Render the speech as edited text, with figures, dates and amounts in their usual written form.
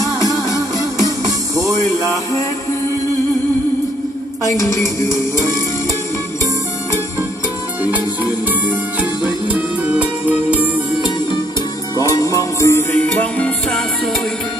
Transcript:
Thôi là hết, anh đi đường anh, tình duyên mình chỉ bấy nhiêu thôi, còn mong gì hình bóng xa xôi.